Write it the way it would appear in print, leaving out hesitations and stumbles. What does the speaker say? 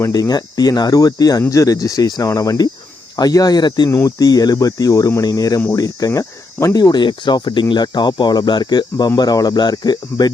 வண்டிங்க. TN 65 registration ஆன வண்டி. 5171 மணி நேரம் ஓடி இருக்குங்க. வண்டியோட எக்ஸ்ட்ரா ஃபிட்டிங்கில் டாப் அவைலபிளாக இருக்குது, பம்பர் அவைலபிளாக இருக்குது, பெட்.